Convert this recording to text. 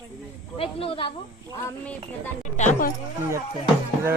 పెట్టు నువ్వు తాగు. అమ్మి. నేను చెప్తా.